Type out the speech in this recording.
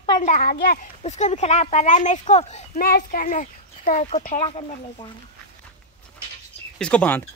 पंडा आ गया, उसको भी खराब कर रहा है। मैं इसके अंदर, उसको कोठेड़ा के अंदर ले जा रहा हूँ। इसको बांध।